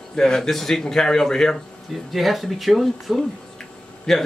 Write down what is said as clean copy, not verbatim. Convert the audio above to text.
This is eaten carry over here. Do you have to be chewing food? Yeah.